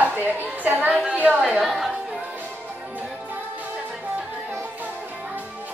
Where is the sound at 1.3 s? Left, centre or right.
Centre.